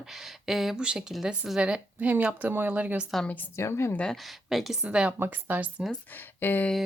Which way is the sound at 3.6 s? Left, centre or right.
Left.